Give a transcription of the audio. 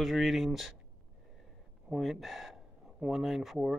Those readings, 0.194.